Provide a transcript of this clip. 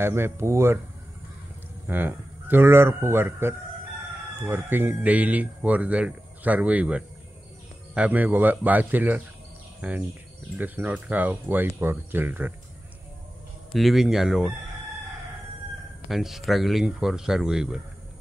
I am a poor Thozhilurappu worker working daily for the survival. I am a bachelor and does not have wife or children. Living alone and struggling for survival.